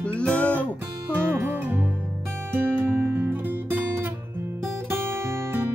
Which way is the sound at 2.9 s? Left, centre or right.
Right.